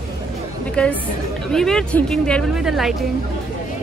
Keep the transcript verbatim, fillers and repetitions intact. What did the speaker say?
Because we were thinking there will be the lighting.